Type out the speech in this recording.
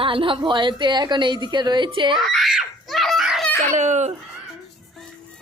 না ভয়েতে এখন এইদিকে রয়েছে। চলো।